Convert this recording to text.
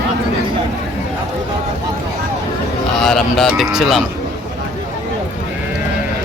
আর আমরা দেখছিলাম।